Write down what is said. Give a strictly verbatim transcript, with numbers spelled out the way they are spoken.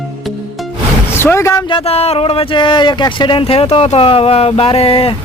સોય ગામ જતા રોડ વચ્ચે એક એક્સિડન્ટ થયો હતો, તો હવે બારે.